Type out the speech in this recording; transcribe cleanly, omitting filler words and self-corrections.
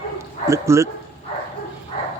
ลึกๆ